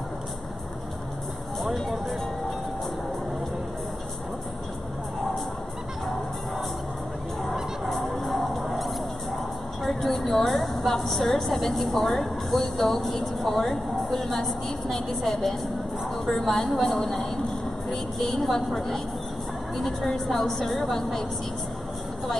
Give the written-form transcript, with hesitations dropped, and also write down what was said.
For Junior, Boxer 74, Bulldog 84, Bull Mastiff 97, Doberman 109, Great Dane 148, Miniature Schnauzer 156, Rottweiler.